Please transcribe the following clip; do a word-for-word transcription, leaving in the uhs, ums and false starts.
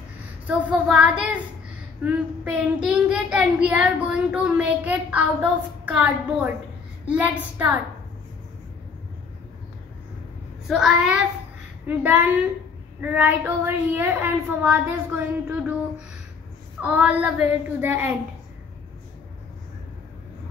So Fawad is painting it and we are going to make it out of cardboard. Let's start. So I have done right over here and Fawad is going to do all the way to the end.